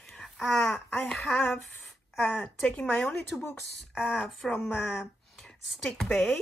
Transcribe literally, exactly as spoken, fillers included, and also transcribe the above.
Uh, I have uh, taken my only two books uh, from uh, Stick Bay.